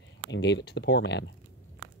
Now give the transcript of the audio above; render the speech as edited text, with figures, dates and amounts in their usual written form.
and gave it to the poor man.